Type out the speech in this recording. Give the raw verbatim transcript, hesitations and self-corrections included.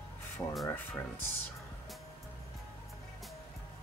For reference.